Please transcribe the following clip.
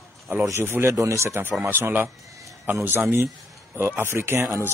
Alors je voulais donner cette information-là à nos amis africains, à nos